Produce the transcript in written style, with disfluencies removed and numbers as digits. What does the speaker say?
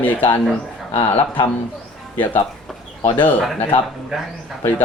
มีการ รับทำเกี่ยวกับออเดอร์นะครับ ผลิต